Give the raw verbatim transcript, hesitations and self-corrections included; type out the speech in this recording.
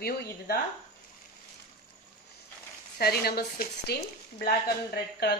View இதுதான். Saree number sixteen, black and red colour.